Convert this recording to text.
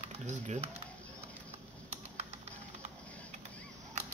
This is good.